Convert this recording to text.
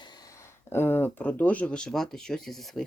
Продовжу вишивати щось із своїх.